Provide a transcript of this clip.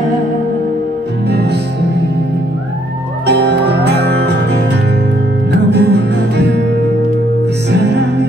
목소리 너무 아픈 그 사랑을.